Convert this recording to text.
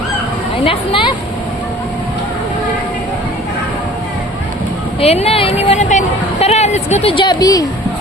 Enough na. Ayan na, iniwan na tayo. Tara, let's go to Jabi.